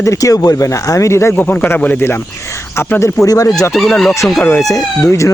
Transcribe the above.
কেউ বলবে না, আমি হৃদয় গোপন কথা বলে দিলাম। আপনাদের পরিবারের যতগুলো লোক সংখ্যা রয়েছে, দুইজন।